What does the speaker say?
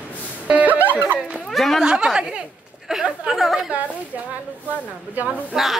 Jangan lupa. Terus akhirnya baru jangan lupa. Nah, jangan lupa. Nah,